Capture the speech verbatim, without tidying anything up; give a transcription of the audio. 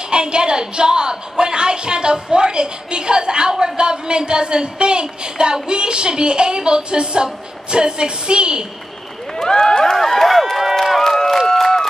And get a job when I can't afford it because our government doesn't think that we should be able to, su- to succeed.